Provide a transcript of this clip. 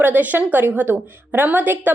પ્રદર્શન કર્યું હતું. રમત એક.